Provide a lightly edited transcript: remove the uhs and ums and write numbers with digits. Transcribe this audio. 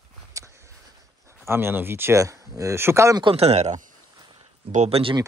A mianowicie szukałem kontenera, bo będzie mi